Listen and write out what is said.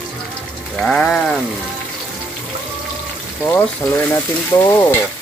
Yan. Tapos, haluin natin to.